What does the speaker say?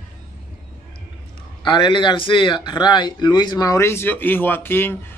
Arely García, Ray, Luis Mauricio y Joaquín.